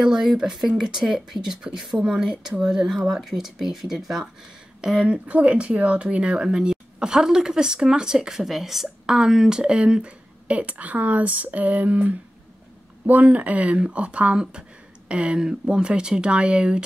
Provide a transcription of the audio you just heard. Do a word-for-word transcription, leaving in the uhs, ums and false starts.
Earlobe, a fingertip, you just put your thumb on it, or I don't know how accurate it'd be if you did that. Um, plug it into your Arduino and then you... I've had a look at the schematic for this, and um, it has um, one um, op amp, um, one photodiode,